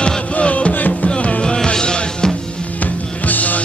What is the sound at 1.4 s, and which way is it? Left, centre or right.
Music, left.